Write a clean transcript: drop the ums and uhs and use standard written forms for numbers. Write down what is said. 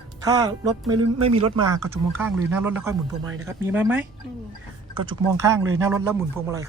ถ้ารถไม่มีรถมากระจกมองข้างเลยหน้ารถแล้วค่อยหมุนพวงมาลัยนะครับ มีไหมไหม ไม่มีค่ะ กระจกมองข้างเลยหน้ารถแล้วหมุนพวงมาลัย。